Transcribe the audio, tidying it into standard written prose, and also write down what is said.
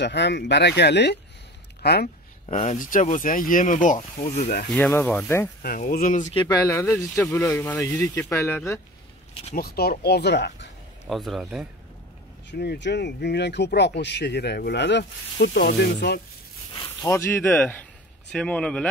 Ham barakali, ham jicha bo'lsa ham yemi bor o'zida. Yemi bor-da. Ha, o'zimizni kepaklarda jicha bo'lak, mana yirik kepaklarda miqdor ozroq. Ozroq-da. Shuning uchun bundan ko'proq qo'shishga kerak bo'ladi. Xuddi oddiy misol tojikni semoni bilan.